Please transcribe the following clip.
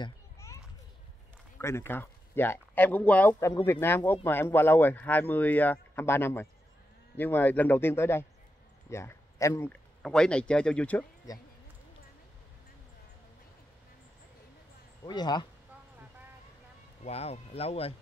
Cây này cao. Dạ, em cũng qua Úc, em cũng Việt Nam qua Úc mà em qua lâu rồi, 20 23 năm rồi. Nhưng mà lần đầu tiên tới đây. Dạ, em quay này chơi cho YouTube. Dạ. Ủa gì hả? Wow, lâu rồi.